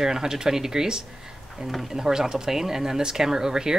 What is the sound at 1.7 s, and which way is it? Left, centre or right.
A woman's voice, centre.